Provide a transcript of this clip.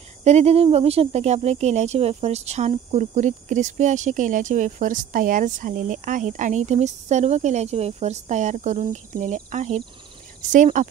तर इथे तुम्ही बघू शकता की आपले केल्याचे वेफर्स छान कुरकुरीत क्रिस्पी असे केल्याचे वेफर्स तयार झालेले आहेत आणि इथे मी सर्व केल्याचे वेफर्स तयार करून घेतलेले आहेत. सेम.